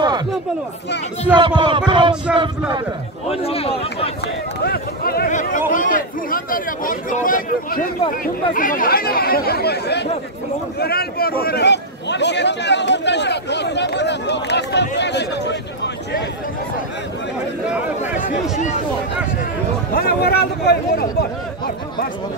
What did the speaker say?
Islom polvon bir olqishlarimiz biladi. Kim bor? Kim bor? Mana O'ralni qo'y, O'ral bor. Bor, bor.